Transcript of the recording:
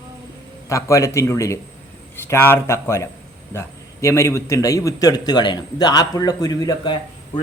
തക്കോലത്തിന്റെ ഉള്ളിൽ സ്റ്റാർ തക്കോലം. ഇതാ ഇതേമാതിരി വിത്തുണ്ട്. ഈ വിത്ത് എടുത്ത് കളയണം. ഇത് ആപ്പിളിലെ കുരുവിലൊക്കെ ഉള്ള.